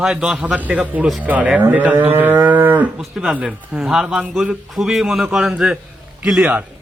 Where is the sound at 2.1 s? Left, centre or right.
Right.